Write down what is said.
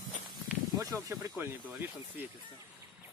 Ночью вообще прикольнее было, видишь, он светится.